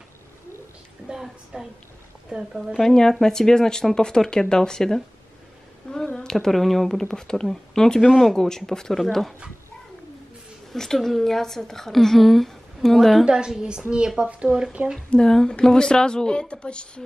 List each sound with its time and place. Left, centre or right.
1.0 s a woman's voice: centre
2.8 s a woman's voice: centre
6.1 s a woman's voice: centre
8.0 s speech: centre
8.5 s a woman's voice: centre
9.0 s speech: centre
10.7 s a woman's voice: centre
13.2 s a woman's voice: right
15.0 s a woman's voice: centre